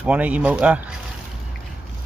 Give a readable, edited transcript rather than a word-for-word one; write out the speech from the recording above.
180 motor.